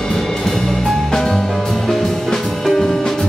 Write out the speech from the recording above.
(no speech)